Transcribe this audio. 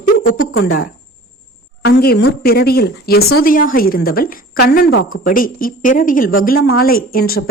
ஒப்புக்கொண்டார். அங்கே முற்பிறவியில் யசோதையாக இருந்தவள் கண்ணன் வாக்குப்படி இப்பிறவியில் வகுளமாலை என்ற